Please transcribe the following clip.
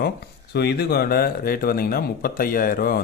So இதுக்கோட rate வந்தீங்கன்னா 35,000 ரூபா.